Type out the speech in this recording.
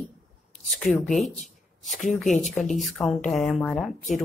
Screw gauge. Screw gauge का least count है हमारा 0.